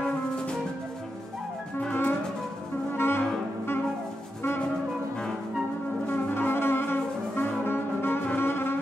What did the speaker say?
(no speech)